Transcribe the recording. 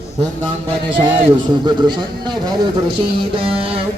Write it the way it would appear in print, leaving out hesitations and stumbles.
ওম গাং গণেশায় সুখ প্রসন্ন ভব প্রসীদ।